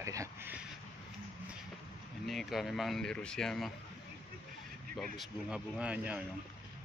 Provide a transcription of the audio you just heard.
Ya. Ini kalau memang di Rusia memang bagus bunga-bunganya memang.